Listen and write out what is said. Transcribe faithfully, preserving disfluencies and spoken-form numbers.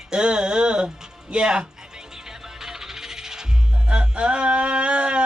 Uh, yeah. Uh, uh.